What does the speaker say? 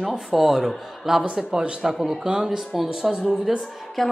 Ao fórum. Lá você pode estar colocando, expondo suas dúvidas, que a